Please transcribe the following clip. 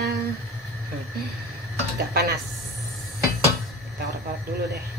Agak panas. Kita orek-orek dulu deh.